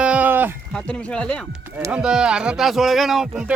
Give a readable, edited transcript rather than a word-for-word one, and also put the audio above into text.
10 ನಿಮಿಷಗಳಲ್ಲಿ. ಇನ್ನೊಂದು ಅರ್ಧ ತಾಸು ಒಳಗೆ ನಾವು ಕುಮಟೆ.